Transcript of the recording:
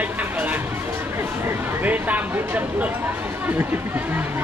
ឆ្នាំកន្លះវេតាមវិនទឹក។